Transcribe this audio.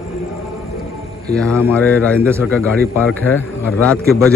यहाँ हमारे राजेंद्र सर का गाड़ी पार्क है और रात के बज